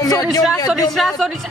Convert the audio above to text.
Szoríts rá, szoríts rá, szoríts!